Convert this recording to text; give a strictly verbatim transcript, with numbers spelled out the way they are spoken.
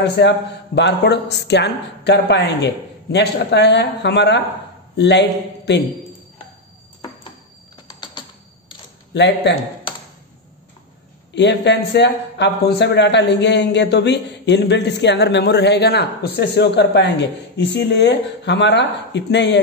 से आप barcode scan कर पाएंगे। नेक्स्ट आता है हमारा light pen, light pen. ये पेन से आप कौन सा भी डाटा लेंगे तो भी इनबिल्ट इसके अंदर मेमोरी रहेगा ना, उससे सेव कर पाएंगे। इसीलिए हमारा इतने ही।